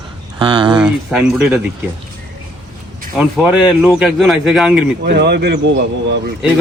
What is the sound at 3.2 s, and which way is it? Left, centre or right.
A man's voice, centre.